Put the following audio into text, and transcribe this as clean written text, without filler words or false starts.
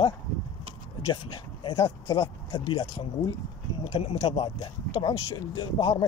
وجفله، يعني ثلاث تتبيلات خلينا نقول متضاده. طبعا البهار ما.